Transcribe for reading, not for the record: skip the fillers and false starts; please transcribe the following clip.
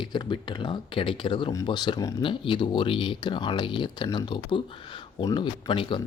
Acre பிட்டெல்லாம் கிடைக்கிறது ரொம்ப சிரமம்ங்க. இது 1 ஏக்கர் அழகிய தென்னந்தோப்பு ஒன்று விற்பனைக்கு வந்து.